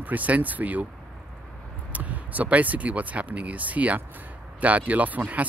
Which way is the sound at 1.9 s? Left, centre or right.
Right.